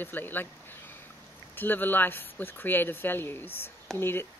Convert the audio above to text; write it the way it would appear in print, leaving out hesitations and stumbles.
Like, to live a life with creative values, you need it.